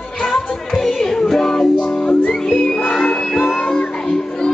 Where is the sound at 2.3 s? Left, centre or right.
Centre.